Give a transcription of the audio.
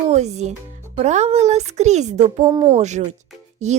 Правила скрізь допоможуть.